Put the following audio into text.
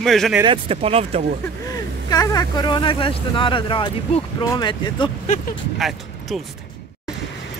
Moje žene, recite, ponovite ovo. Kakva korona, gledaj što narod radi, buk promet je to. Eto, čuli ste.